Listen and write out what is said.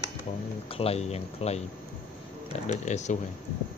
ផងខ្លីយ៉ាងខ្លីតែដូច ASUS ឯង។